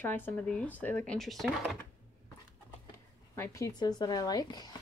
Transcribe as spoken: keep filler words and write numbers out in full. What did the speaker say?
Try some of these. They look interesting. My pizzas that I like.